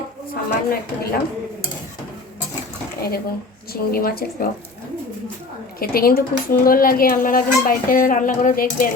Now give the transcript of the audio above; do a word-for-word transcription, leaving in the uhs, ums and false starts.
সামান্য একটু দিলাম। এই দেখুন চিংড়ি মাছের টক খেতে কিন্তু খুব সুন্দর লাগে, আপনারা কিন্তু বাড়িতে রান্না করে দেখবেন।